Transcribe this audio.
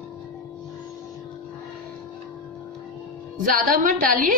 ज्यादा मत डालिए,